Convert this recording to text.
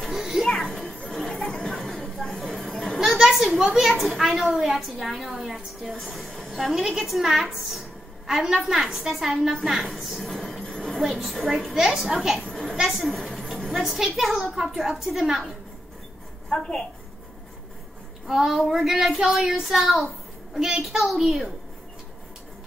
Yeah. No, that's it. What we have to. I know what we have to do. I know what we have to do. So I'm gonna get some mats. I have enough mats. That's I have enough mats. Wait, just break this. Okay. That's. Let's take the helicopter up to the mountain. Okay. Oh, we're gonna kill yourself. We're gonna kill you.